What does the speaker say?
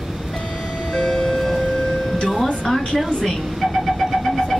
Doors are closing.